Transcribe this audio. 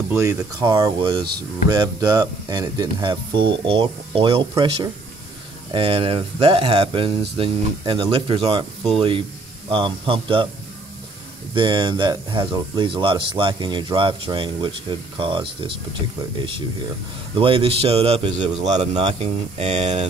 The car was revved up and it didn't have full oil pressure. And if that happens, then and the lifters aren't fully pumped up, then that leaves a lot of slack in your drivetrain, which could cause this particular issue here. The way this showed up is it was a lot of knocking and